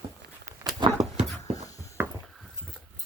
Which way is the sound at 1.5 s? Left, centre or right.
Left.